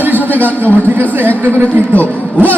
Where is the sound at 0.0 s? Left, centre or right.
Right.